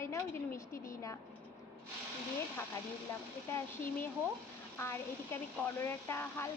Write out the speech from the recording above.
না, ওই জন্য মিষ্টি দিই না। দিয়ে ঢাকা দিয়ে দিলাম, এটা সিমে হোক। আর এদিকে আমি করলাটা হালকা।